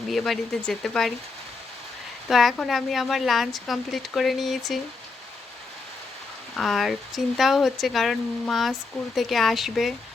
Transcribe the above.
বিয়ে বাড়িতে যেতে পারি। তো এখন আমি আমার লাঞ্চ কমপ্লিট করে নিয়েছি। আর চিন্তাও হচ্ছে, কারণ মা স্কুল থেকে আসবে।